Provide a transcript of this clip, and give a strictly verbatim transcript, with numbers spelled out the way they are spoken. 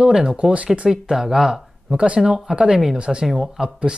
ーレの公式ツイッターが昔のアカデミーの写真をアップし